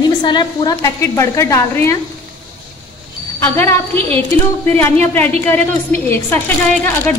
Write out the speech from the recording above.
मसाला पूरा पैकेट बढ़कर डाल रहे हैं। अगर आपकी 1 किलो बिरयानी आप रेडी करें तो इसमें 1 साशा जाएगा, अगर